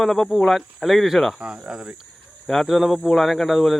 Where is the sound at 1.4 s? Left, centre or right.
Centre.